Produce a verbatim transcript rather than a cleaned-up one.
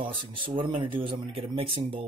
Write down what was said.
Saucing. So what I'm gonna do is I'm gonna get a mixing bowl.